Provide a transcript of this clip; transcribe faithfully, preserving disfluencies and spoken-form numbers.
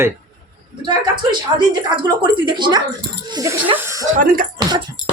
দু টাকার কাজ করি, সারাদিন যে কাজগুলো করি তুই দেখিস না? তুই দেখিস না সারাদিন কাজ?